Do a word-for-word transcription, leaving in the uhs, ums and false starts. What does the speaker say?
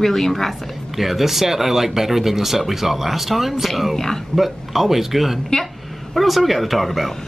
Really impressive. Yeah, this set I like better than the set we saw last time. so, Same, yeah. But always good. Yeah. What else have we got to talk about?